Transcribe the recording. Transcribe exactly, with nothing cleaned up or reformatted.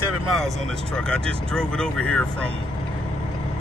Seven miles on this truck. I just drove it over here from